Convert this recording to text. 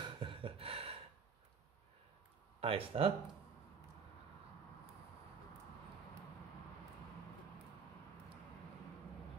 Ahí está.